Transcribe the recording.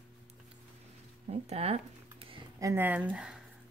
Like that. And then